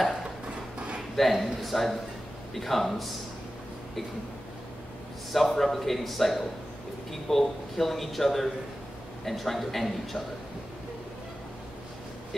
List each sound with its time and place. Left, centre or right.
1.1 s a man's voice: centre
5.5 s a man's voice: centre